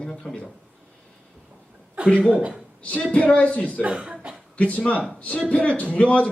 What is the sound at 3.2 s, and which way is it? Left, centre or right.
Speech, left.